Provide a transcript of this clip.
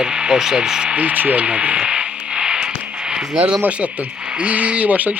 Boşluğa düştük. Bu hiç iyi olmadı ya. Biz nereden başlattın? İyi iyi, başlangıç.